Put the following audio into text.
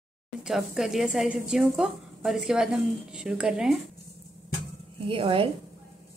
Chop कर लिया सारी सब्जियों को और इसके बाद हम शुरू कर रहे हैं ये ऑयल।